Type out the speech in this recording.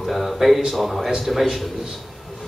Based on our estimations,